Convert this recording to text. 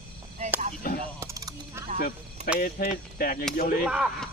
เสิร์ฟไปให้แตกอย่างเดียวเลย